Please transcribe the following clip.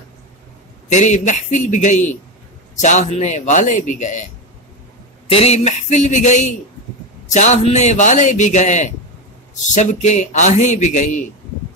तेरी महफिल भी गई, चाहने वाले भी गए। तेरी महफिल भी गई, चाहने वाले भी गए, शब के आहें भी गई।